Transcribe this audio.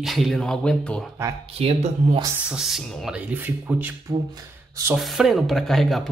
Ele não aguentou. A queda, nossa senhora, ele ficou tipo sofrendo para carregar.